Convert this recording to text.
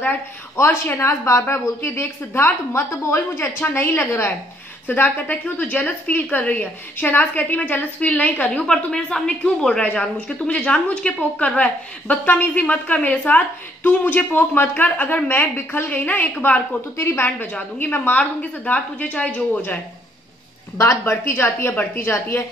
That. और शहनाज बार बार बोलती है देख सिद्धार्थ मत बोल, मुझे अच्छा नहीं लग रहा है। सिद्धार्थ कहता है क्यों तू जेलस फील कर रही है? शहनाज कहती है मैं जेलस फील नहीं कर रही हूँ, पर तू मेरे सामने क्यों बोल रहा है जानबूझ के, तू मुझे जानबूझ के पोक कर रहा है, बदतमीजी मत कर मेरे साथ, तू मुझे पोक मत कर, अगर मैं बिखल गई ना एक बार को तो तेरी बैंड बजा दूंगी, मैं मार दूंगी सिद्धार्थ तुझे, चाहे जो हो जाए। बात बढ़ती जाती है, बढ़ती जाती है।